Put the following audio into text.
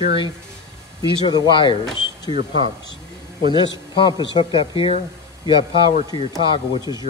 These are the wires to your pumps. When this pump is hooked up here, you have power to your toggle, which is your